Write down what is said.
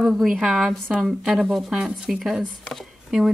Probably have some edible plants because it would